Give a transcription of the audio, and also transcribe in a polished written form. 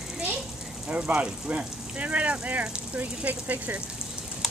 Me? Everybody, come here. Stand right out there so we can take a picture.